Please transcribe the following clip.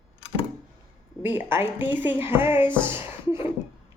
BITCH.